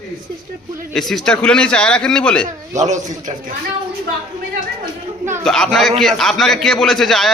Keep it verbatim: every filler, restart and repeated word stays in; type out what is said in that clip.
Sister খুলে এই sister খুলে নিয়েছে, আয়া রাখেননি বলে? ধরো সিস্টারকে। তো আপনাকে কে আপনাকে কে বলেছে যে আয়া?